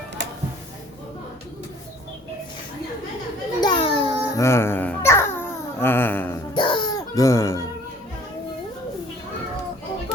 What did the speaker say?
네. 아. 네.